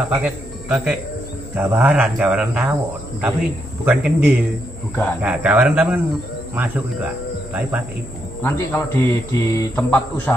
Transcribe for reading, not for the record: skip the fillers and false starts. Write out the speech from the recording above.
Pakai gawaran tawon, tapi bukan kendil. Bukan. Nah, gawaran tawon kan masuk itu, tapi pakai itu. Nanti kalau di tempat usaha.